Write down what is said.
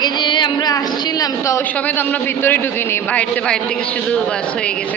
এই যে আমরা আসছিলাম তো ওই সময় তো আমরা ভিতরে ঢুকিনি, বাইরে বাইরে থেকে শুধু বাস হয়ে গেছে।